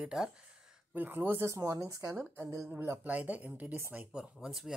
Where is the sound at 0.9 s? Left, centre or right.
Right.